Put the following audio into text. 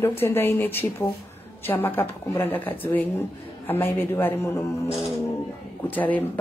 Ndokutendai nechipo chamakapa kumurandakadzi wenyu, amai vedu vari muno muguta.